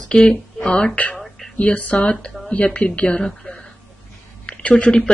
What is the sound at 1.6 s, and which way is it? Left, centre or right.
Speech, left.